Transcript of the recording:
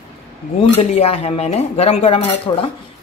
गूंद लिया है मैंने, गरम गरम है थोड़ा।